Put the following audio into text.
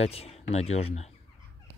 Надежно.